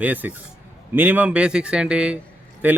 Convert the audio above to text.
Basics, minimum basics ఏంటి?